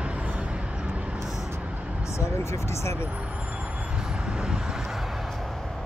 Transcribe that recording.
7:57.